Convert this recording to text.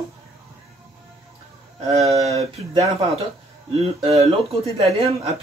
Plus de dents pantoute. L'autre côté de la lime a